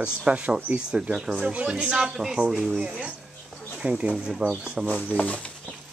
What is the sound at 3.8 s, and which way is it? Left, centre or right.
Speech, centre.